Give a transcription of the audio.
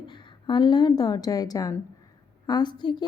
আল্লাহর দরজায় যান। আজ থেকে।